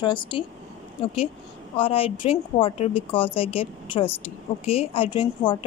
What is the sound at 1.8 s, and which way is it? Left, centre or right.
Speech, left.